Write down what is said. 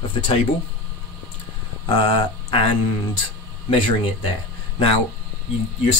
of the table and measuring it there. Now, you